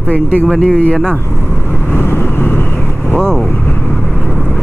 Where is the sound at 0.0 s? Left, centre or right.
Left.